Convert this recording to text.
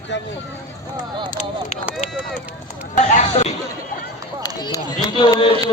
দ্বিতীয় হয়েছে।